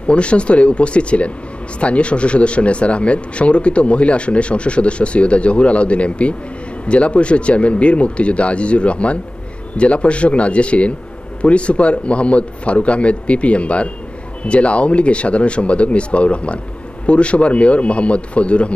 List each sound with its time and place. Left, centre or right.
0.0 s a man's voice: left